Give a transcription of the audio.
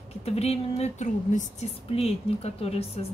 Какие-то временные трудности, сплетни, которые создаются.